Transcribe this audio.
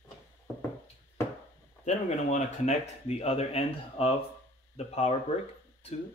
Then we're going to want to connect the other end of the power brick to